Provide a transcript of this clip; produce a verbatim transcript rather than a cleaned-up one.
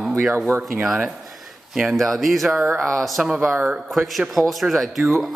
We are working on it. And uh, these are uh, some of our quick ship holsters. I do